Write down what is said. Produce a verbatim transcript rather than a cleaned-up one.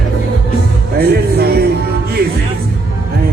ไปเล่น ยี่สิบ ให้